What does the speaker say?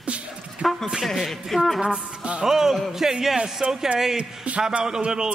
Okay. Okay, yes, okay. How about a little